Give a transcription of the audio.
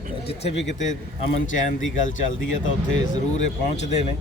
جتھے وی کتے امن چین دی گل چلدی ہے تاں اوتھے ضرور ایہہ پہنچدے نیں۔